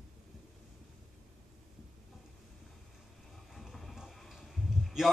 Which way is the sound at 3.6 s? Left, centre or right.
Centre.